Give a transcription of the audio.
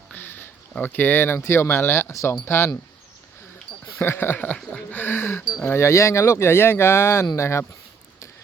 โอเคนักเที่ยวมาแล้วสองท่าน อย่าแย่งกันลูกอย่าแย่งกันนะครับ